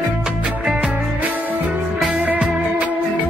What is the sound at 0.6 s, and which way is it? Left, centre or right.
Music, centre.